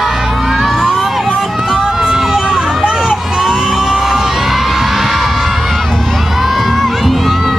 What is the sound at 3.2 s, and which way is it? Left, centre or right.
Crowd, centre.